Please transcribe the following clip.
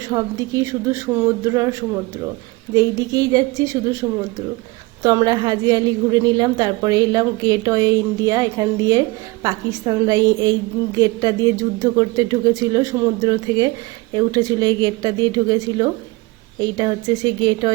সব দিকেই শুধু সমুদ্র আর সমুদ্র, যেই দিকেই যাচ্ছি শুধু সমুদ্র। তো আমরা হাজি আলি ঘুরে নিলাম, তারপরে এলাম গেটওয়ে ইন্ডিয়া। এখান দিয়ে পাকিস্তানরা এই গেটটা দিয়ে যুদ্ধ করতে ঢুকেছিল, সমুদ্র থেকে উঠেছিল, এই গেটটা দিয়ে ঢুকেছিল। এইটা হচ্ছে সেই গেটওয়ে।